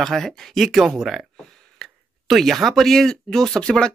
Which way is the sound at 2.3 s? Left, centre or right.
Centre.